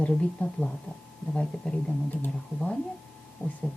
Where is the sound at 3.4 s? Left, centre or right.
Left.